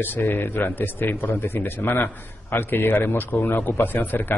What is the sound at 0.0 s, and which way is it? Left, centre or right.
A man's voice, left.